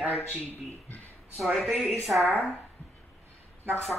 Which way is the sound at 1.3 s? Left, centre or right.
Centre.